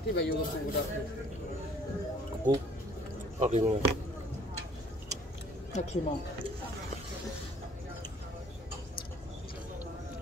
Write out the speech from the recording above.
ที่ไปอยู่กับกูครับ กู เอากินเลย นักชิมอง။